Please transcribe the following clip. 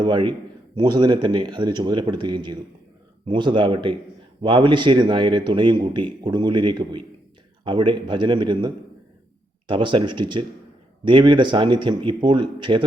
നാടുവാഴി മൂസതിനെ തന്നെ അതിന് ചുമതലപ്പെടുത്തുകയും ചെയ്തു. മൂസതാവട്ടെ വാവിലിശ്ശേരി നായരെ തുണയും കൂട്ടി കൊടുങ്ങല്ലൂരേക്ക് പോയി. അവിടെ ഭജനമിരുന്ന് തപസ്സനുഷ്ഠിച്ച് ദേവിയുടെ സാന്നിധ്യം ഇപ്പോൾ ക്ഷേത്ര.